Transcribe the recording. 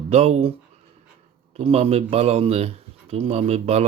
Dołu. Tu mamy balony, tu mamy balony.